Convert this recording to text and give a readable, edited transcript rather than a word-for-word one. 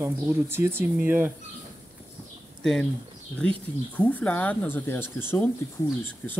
Dann produziert sie mir den richtigen Kuhfladen, also der ist gesund, die Kuh ist gesund.